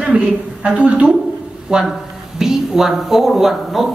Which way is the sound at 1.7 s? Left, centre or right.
Centre.